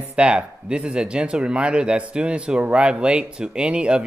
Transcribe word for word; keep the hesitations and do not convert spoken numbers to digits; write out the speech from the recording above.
Staff, this is a gentle reminder that students who arrive late to any of